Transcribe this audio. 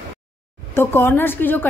तो कॉर्नर्स की जो